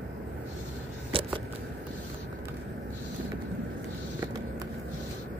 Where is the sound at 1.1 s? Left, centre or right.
Right.